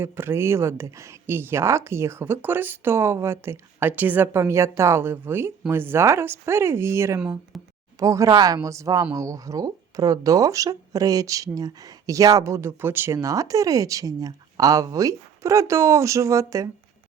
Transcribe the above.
Прилади і як їх використовувати. А чи запам'ятали ви, ми зараз перевіримо. Пограємо з вами у гру «Продовжи речення». Я буду починати речення, а ви продовжувати.